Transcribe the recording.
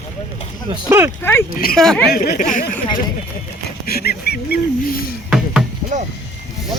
Hello.